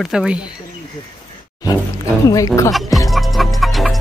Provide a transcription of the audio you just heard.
भाई। My God.